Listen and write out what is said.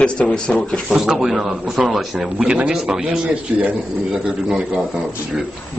Тестовые сроки. Пусконаладочные. Вы будете на месте проводить? На месте, я не знаю, как Людмила Николаевна там определит.